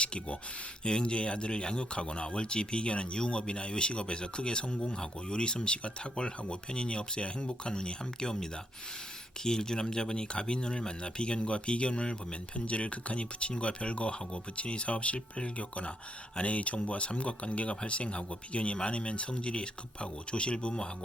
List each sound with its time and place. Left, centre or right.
0.0 s speech: left